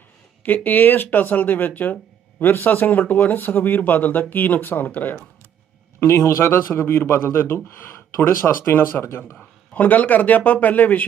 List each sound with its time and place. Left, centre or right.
0.4 s speech: left
6.0 s a man's voice: left